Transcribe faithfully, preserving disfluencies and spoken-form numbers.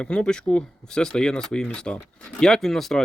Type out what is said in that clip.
Кнопочку, все стає на свої міста. Як він настраюється?